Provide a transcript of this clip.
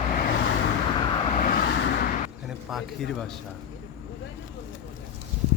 এখানে পাখির বাসা।